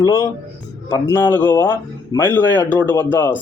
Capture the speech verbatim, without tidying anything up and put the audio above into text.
పద్నాలుగవ మైలురాయి అడ్డు రోడ్డు వద్ద.